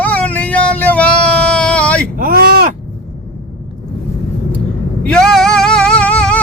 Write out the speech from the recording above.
નિયા લેવાય. હા. યા.